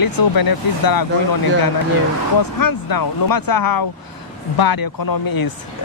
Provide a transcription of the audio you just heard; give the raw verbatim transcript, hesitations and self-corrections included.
Little benefits that are going on in Ghana yeah, yeah. here. Because hands down, no matter how bad the economy is,